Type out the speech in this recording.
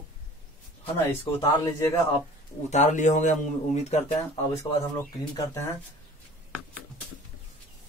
है ना, इसको उतार लीजिएगा। आप उतार लिए होंगे हम उम्मीद करते हैं। अब इसके बाद हम लोग क्लीन करते हैं।